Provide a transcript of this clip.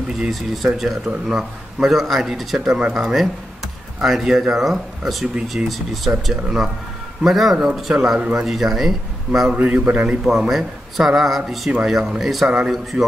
SUBJCT subject အတွက်နော်။မကြော ID တစ်ချက်တက်မှတ်ထားမယ်။ ID ကကြတော့ SUBJCT subject နော်။မကြောတော့တစ်ချက်လာပြီး run ကြည့်ကြရင်ဒီမှာ radio button လေးပေါ်အောင်မယ်။စာသားကဒီရှိမှရအောင်လေ။အဲ့စာသားလေးကိုအဖြူ